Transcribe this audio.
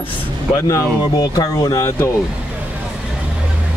But now worry about Corona at all.